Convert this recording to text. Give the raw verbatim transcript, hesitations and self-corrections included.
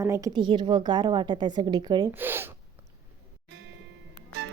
आहे, किती हिरवंगार वाटत आहे सगळीकडे.